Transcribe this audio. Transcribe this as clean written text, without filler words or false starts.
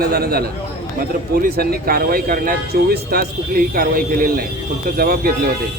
जाणं झालं, मात्र पोलिसांनी कारवाई करण्यात 24 तास कुठलीही कारवाई केलेली नाही, फक्त जबाब घेतले होते.